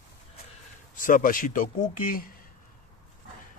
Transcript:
Zapallito cookie.